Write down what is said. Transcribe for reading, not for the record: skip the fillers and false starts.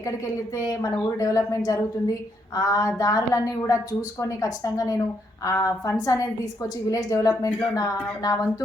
ఎక్కడికి వెళితే మన ఊరు డెవలప్మెంట్ జరుగుతుంది, ఆ దారులన్నీ కూడా చూసుకొని ఖచ్చితంగా నేను ఆ ఫండ్స్ అనేది తీసుకొచ్చి విలేజ్ డెవలప్మెంట్లో నా వంతు.